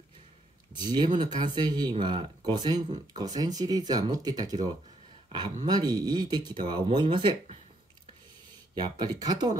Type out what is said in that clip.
GM の完成品は5000シリーズは持ってたけど、あんまりいい出来とは思いません。やっぱり加藤の